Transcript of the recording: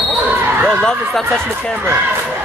Yo, love it. Stop touching the camera.